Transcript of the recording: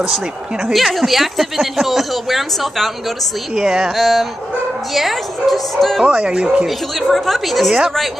To sleep, you know. Yeah, he'll be active and then he'll wear himself out and go to sleep. Yeah. Yeah, he just. Boy, are you cute. If you're looking for a puppy, this is the right